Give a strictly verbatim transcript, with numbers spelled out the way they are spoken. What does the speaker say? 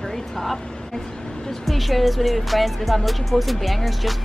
Very top. Just please share this video with friends because I'm literally posting bangers just.